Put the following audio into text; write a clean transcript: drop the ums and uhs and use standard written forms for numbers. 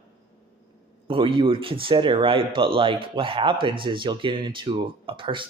what you would consider, right? But like what happens is you'll get into a person.